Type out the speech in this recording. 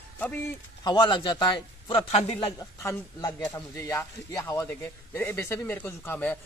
अभी हवा लग जाता है, पूरा ठंड लग गया था मुझे। या ये हवा देखे, वैसे भी मेरे को जुकाम है।